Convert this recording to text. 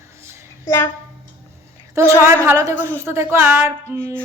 লাভ। তো সবাই ভালো থেকো, সুস্থ থেকো, আর।